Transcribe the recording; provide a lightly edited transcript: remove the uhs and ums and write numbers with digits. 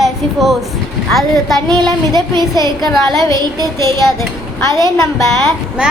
Force. அது தண்ணியில் மிதப்பு இருக்கனால வெயிட்டே தெரியாது. அதே நம்ம.